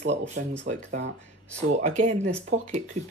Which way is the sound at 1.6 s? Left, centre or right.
Right.